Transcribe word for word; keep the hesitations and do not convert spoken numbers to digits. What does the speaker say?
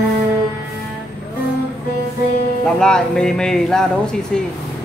Làm lại mi mi la đố si si.